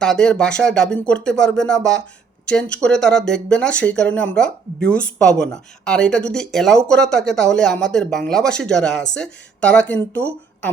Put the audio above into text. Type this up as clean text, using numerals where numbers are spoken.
তাদের ভাষায় ডাবিং করতে পারবে না বা চেঞ্জ করে তারা দেখবে না, সেই কারণে আমরা ভিউজ পাবো না। আর এটা যদি অ্যালাউ করা থাকে তাহলে আমাদের বাংলাভাষী যারা আছে তারা কিন্তু।